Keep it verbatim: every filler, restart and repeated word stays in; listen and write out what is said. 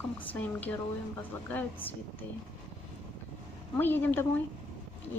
К своим героям, возлагают цветы. Мы едем домой.